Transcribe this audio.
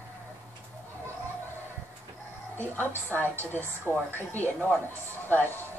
The upside to this score could be enormous, but